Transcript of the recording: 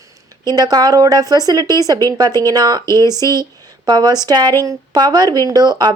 இந்த காரோட ஃபெசிலிட்டிஸ் அப்படின்னு பார்த்தீங்கன்னா AC, power steering, power window.